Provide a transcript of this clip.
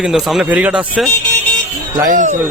কিন্তু সামনে ফেরিঘাট আসছে, লাইন চলছে।